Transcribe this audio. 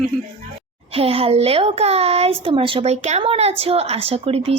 হ্যাঁ, hello guys, তোমরা সবাই কেমন আছো? আশা করি।